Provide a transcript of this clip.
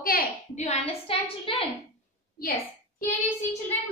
Okay, do you understand, children? Yes. Here you see, children,